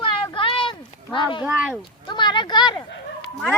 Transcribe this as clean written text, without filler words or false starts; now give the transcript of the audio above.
આવ્યો ઘર. હા, ગાયું. તો મારા ઘર. મારા.